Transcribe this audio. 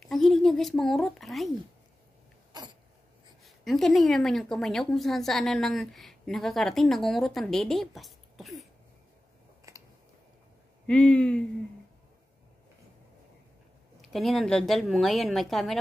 Ang hilig niya guys mangurot, aray. Ang tingnan niyo naman yung kamay niya kung saan saan na nang nakakarating, nangungurot ng dede. Bastos. Kanina daldal mo ngayon, may camera.